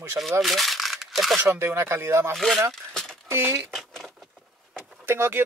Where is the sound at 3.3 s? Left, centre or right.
Right.